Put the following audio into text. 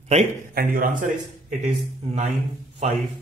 Right? And your answer is, it is 9 5.